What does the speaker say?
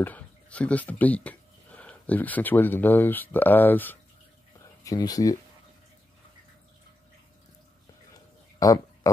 See, that's the beak. They've accentuated the nose, the eyes. Can you see it? I'm